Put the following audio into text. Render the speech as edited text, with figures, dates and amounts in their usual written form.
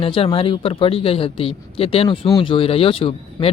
નજર મારી ઉપર પડી ગઈ હતી કે તેનું શું જોઈ રહ્યો છું. મેં.